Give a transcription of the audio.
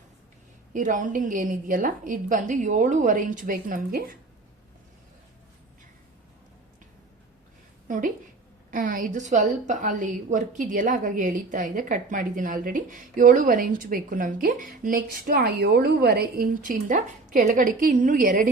ಈ ರೌಂಡಿಂಗ್ ಏನಿದೆಯಲ್ಲ, ಇದು ಬಂದು 7.5 ಇಂಚ್ ಬೇಕು ನಮಗೆ. ನೋಡಿ, ಇದು ಸ್ವಲ್ಪ ಅಲ್ಲಿ ವರ್ಕ್ ಇದೆಯಲ್ಲ, ಹಾಗಾಗಿ ಎಳೀತಾ ಇದೆ. ಕಟ್ ಮಾಡಿದ್ದೀನಿ ಆಲ್ರೆಡಿ. 7.5 ಇಂಚ್ ಬೇಕು ನಮಗೆ. ನೆಕ್ಸ್ಟು ಆ 7.5 ಇಂಚಿಂದ ಕೆಳಗಡೆಗೆ ಇನ್ನೂ 2.